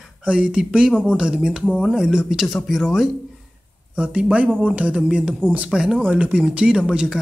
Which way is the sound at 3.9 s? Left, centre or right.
Right.